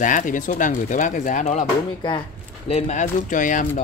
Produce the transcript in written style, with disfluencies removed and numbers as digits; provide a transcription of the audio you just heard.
Giá thì bên shop đang gửi tới bác cái giá đó là 40k. Lên mã giúp cho em.